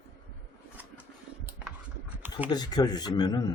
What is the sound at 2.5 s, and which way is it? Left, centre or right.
Speech, centre.